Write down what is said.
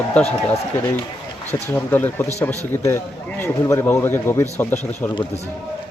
শ্রদ্ধার সাথে আজকের এই স্বেচ্ছাসেবক দলের প্রতিষ্ঠা বার্ষিকীতে শফিউল বারী বাবু ভাইকে গভীর শ্রদ্ধার সাথে স্মরণ করতেছি।